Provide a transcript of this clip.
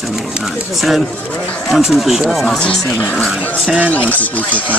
7, 8, 9, 10. 1, 2, 3, 4, 5, 6, 7, 8, 9, 10. 1, 2, 3, 4, 5.